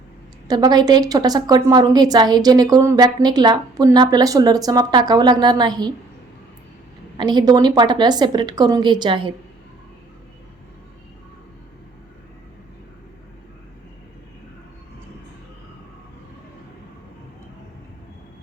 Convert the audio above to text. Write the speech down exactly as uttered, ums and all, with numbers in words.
तर बघा, इथे एक छोटासा कट मारून घ्यायचा आहे, जेणेकरून बॅक नेकला पुन्हा आपल्याला शोल्डरचं माप टाकावं लागणार नाही. आणि हे दोन्ही पार्ट आपल्याला सेपरेट करून घ्यायचे आहेत.